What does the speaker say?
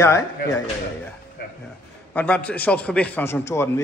Ja, hè? Ja, ja, ja, ja. Ja. Maar wat zal het gewicht van zo'n toren